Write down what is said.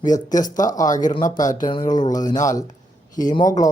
വ്യത്യസ്ത ആഗിരണ പാറ്റേണുകളുള്ളതിനാൽ.